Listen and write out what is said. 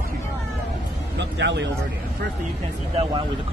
Look that way over there. First, you can see that one with the.